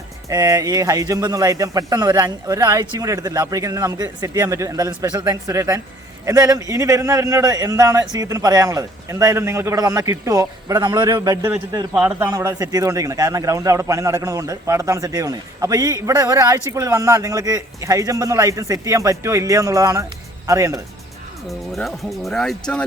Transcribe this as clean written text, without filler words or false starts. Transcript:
ഈ high jump എന്നുള്ള item പെട്ടെന്ന് ഒരാഴ്ചയും കൂടി എടുത്തില്ല, അപ്പോഴേക്കും തന്നെ നമുക്ക് സെറ്റ് ചെയ്യാൻ പറ്റും. എന്തായാലും സ്പെഷ്യൽ thanks സുരേട്ടൻ. എന്തായാലും ഇനി വരുന്നവരിനോട് എന്താണ് ശ്രീജിത്തിന് പറയാനുള്ളത്? എന്തായാലും നിങ്ങൾക്ക് ഇവിടെ വന്നാൽ കിട്ടുമോ? ഇവിടെ നമ്മളൊരു ബെഡ് വെച്ചിട്ട് ഒരു പാടത്താണ് ഇവിടെ സെറ്റ് ചെയ്തുകൊണ്ടിരിക്കുന്നത്. കാരണം ഗ്രൗണ്ട് അവിടെ പണി നടക്കുന്നതുകൊണ്ട് പാടത്താണ് സെറ്റ് ചെയ്തുകൊണ്ടിരിക്കുന്നത്. അപ്പോൾ ഈ ഇവിടെ ഒരാഴ്ചക്കുള്ളിൽ വന്നാൽ നിങ്ങൾക്ക് ഹൈ ജമ്പ് എന്നുള്ള ഐറ്റം സെറ്റ് ചെയ്യാൻ പറ്റുമോ ഇല്ലയോ എന്നുള്ളതാണ് അറിയേണ്ടത്. ഒരാഴ്ച.